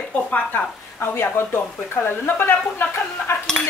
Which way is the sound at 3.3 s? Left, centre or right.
Left.